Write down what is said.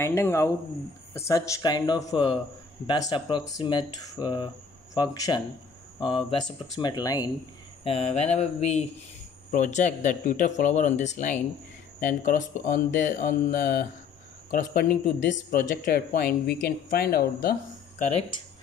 Finding out such kind of best approximate function, best approximate line, whenever we project the Twitter follower on this line, then corresponding to this projected point, we can find out the correct